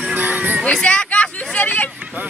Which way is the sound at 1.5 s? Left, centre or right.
Left.